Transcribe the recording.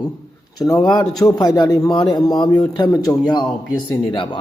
ကျွန်တော်ကတချို့ fighter တွေမှားတဲ့အမှားမျိုးထပ်မကြုံရအောင်ပြင်ဆင်နေတာပါ။